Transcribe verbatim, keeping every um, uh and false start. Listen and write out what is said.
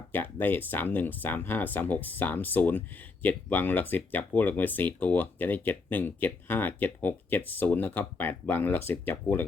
จะได้ สาม หนึ่ง สาม ห้า สาม หก สาม ศูนย์ เจ็ดวางหลักสิบจับคู่หลักหน่วยสี่ตัว จะได้ เจ็ด หนึ่ง เจ็ด ห้า เจ็ด หก เจ็ด ศูนย์นะครับแปดวางหลักสิบจับคู่หลัก